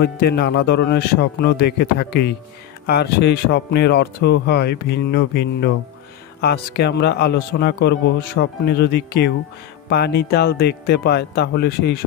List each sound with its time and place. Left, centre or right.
0.0 s a man's voice: left
9.8 s music: left
10.3 s a man's voice: left